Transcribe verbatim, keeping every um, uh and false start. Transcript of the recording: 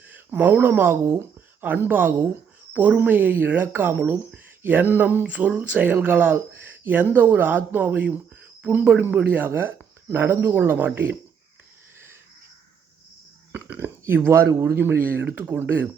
மௌனமாகவும் அன்பாகவும் பொறுமையை இழக்காமலும் எண்ணம், சொல், செயல்களால் எந்த ஒரு ஆத்மாவையும் புண்படும்படியாக நடந்து கொள்ள மாட்டேன். இவ்வாறு உறுதிமொழியை எடுத்துக்கொண்டு.